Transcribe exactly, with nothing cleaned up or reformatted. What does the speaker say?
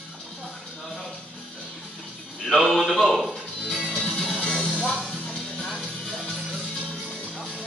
Low the boat.